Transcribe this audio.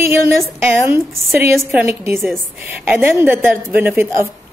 Illness and serious chronic disease. And then the third benefit of